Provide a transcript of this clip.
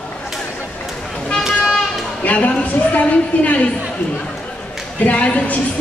Já vám představím finalistky. Dráze číslo